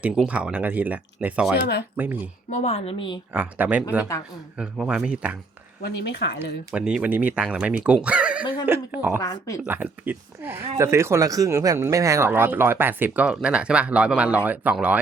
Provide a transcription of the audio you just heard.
กินกุ้งเผาทั้งอาทิตย์แล้วในซอย เชื่อไหม ไม่มี เมื่อวานนะมี อ่ะแต่ไม่ ไม่มีตังค์อืม เออเมื่อวานไม่มีตังค์ วันนี้ไม่ขายเลย วันนี้มีตังค์แต่ไม่มีกุ้ง ไม่ใช่ไม่มีกุ้ง อ๋อ ร้านปิด ร้านปิด จะซื้อคนละครึ่งเพื่อนมันไม่แพงหรอก180ก็นั่นแหละใช่ป่ะร้อยประมาณ100 200